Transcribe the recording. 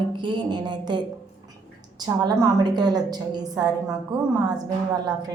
నేనైతే చాలా మామిడికాయలు వచ్చాయి ఈసారి మాకు. మా హస్బెండ్ వాళ్ళ.